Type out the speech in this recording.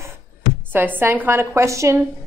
So same kind of question.